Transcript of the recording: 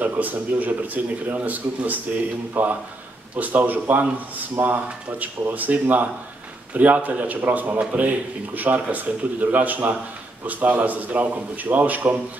Ko sem bil že predsednik krajevne skupnosti in pa postal župan, sva pač posebna prijatelja, čeprav smo naprej in košarkarska in tudi drugačna, postala z Zdravkom Počivalškom.